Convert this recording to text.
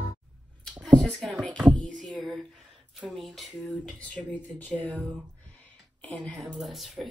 That's just gonna make it easier for me to distribute the gel and have less frizz.